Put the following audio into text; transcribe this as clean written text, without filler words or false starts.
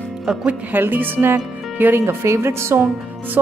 A quick healthy snack, hearing a favorite song,